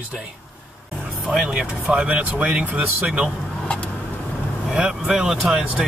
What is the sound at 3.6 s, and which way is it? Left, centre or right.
Vehicle, centre.